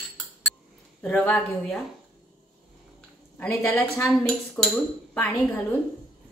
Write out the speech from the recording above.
रवा घेऊया आणि त्याला छान मिक्स करून पाणी घालून.